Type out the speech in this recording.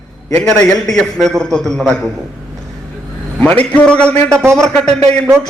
എങ്ങനെ LDF നേതൃത്വത്തിൽ നടക്കുന്നു? മണിക്കൂറുകൾ നീണ്ട പവർ കട്ടിന്റെയും ലോഡ്